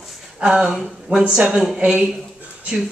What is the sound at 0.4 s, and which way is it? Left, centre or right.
Speech, centre.